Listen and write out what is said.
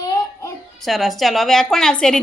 1. સરસ. ચાલો, હવે આ કોણ આવશે?